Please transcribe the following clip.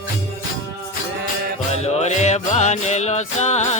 ભલો રે બનેલો.